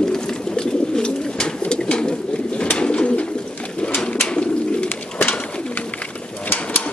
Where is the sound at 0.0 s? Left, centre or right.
Centre.